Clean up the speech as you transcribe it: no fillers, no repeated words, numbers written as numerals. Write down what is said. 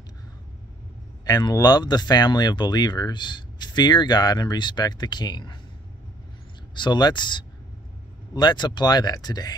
And love the family of believers, fear God and respect the king. So let's apply that today.